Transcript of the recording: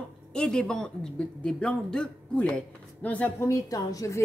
Et des blancs de poulet. Dans un premier temps, je vais